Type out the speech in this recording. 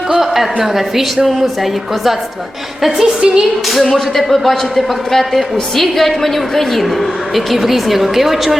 Етнографічному музеї козацтва. На цій стіні ви можете побачити портрети усіх гетьманів України, які в різні роки очолювали.